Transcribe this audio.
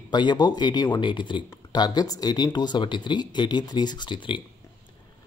Buy above 18,183. Targets 18,273, 18,363.